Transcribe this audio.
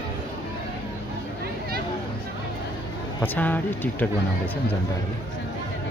पछाडि टिकटक बनाउँदैछन् जनताहरूले।